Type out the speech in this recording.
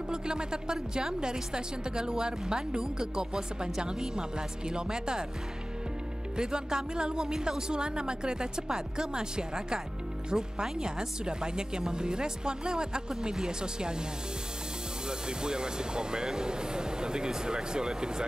km per jam dari Stasiun Tegalluar, Bandung ke Kopo sepanjang 15 km. Ridwan Kamil lalu meminta usulan nama kereta cepat ke masyarakat. Rupanya sudah banyak yang memberi respon lewat akun media sosialnya. 16.000 yang ngasih komen, nanti diseleksi oleh tim saya.